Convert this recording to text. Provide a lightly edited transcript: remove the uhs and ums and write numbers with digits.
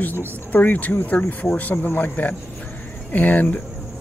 32, 34, something like that. And